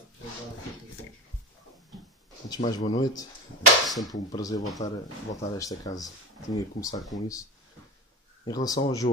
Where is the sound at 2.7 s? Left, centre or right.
Centre.